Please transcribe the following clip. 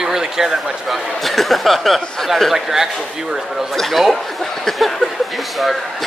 Really care that much about you. I thought it was like your actual viewers, but I was like, nope. You suck.